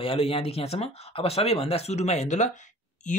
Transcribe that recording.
भइहाल्यो यहाँदेखि यहाँसम्म। अब सबैभन्दा सुरुमा हेर्नु ल।